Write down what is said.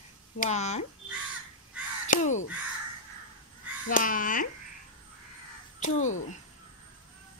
1 2 1 2.